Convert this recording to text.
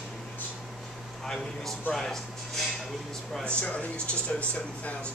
Units. I wouldn't be surprised. I wouldn't be surprised. So I think it's just over 7,000.